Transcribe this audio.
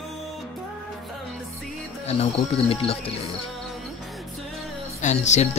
And now go to the middle of the layer and set the